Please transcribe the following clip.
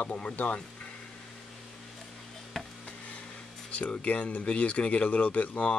When we're done. So again, the video is going to get a little bit long.